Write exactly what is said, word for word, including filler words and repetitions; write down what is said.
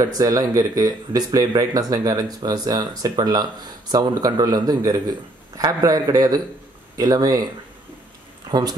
Cuts எல்லாம் இங்கே இருக்குது. டிஸ்பிளே பிரைட்னஸ்லாம் இங்கே அரேஞ்ச் செட் பண்ணலாம். சவுண்ட் கண்ட்ரோல் வந்து இங்கே இருக்குது. ஆப் ட்ராயர் கிடையாது, எல்லாமே ஹோம்.